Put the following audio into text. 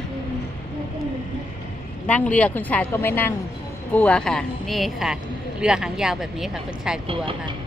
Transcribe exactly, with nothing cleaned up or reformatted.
นั่งเรือคุณชายก็ไม่นั่งกลัวค่ะ นี่ค่ะ เรือหางยาวแบบนี้ค่ะ คุณชายกลัวค่ะ